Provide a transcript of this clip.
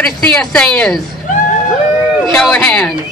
What a CSA is? Show of hands.